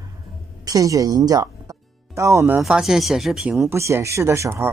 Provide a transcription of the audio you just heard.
片选引脚。当我们发现显示屏不显示的时候，